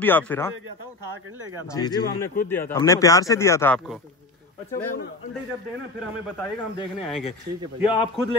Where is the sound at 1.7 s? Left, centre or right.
Centre.